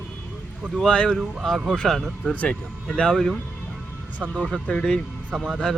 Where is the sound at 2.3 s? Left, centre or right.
Centre.